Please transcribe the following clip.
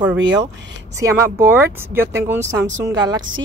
For Real. Se llama Boards. Yo tengo un Samsung Galaxy.